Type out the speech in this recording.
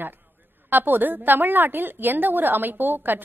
அப்போது தமிழ்நாட்டில் எந்த ஒரு அமைப்போ.